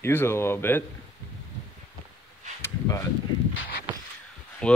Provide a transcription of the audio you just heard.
Use it a little bit, but.